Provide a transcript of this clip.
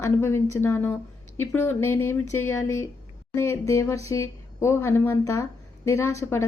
అనుభవించినాను. ఇప్పుడు నేనేమి చేయాలి? అనే దేవర్షి, ఓ హనుమంత, నిరాశపడ.